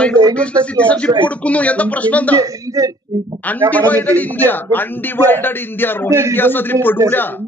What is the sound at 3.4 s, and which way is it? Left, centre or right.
Speech, left.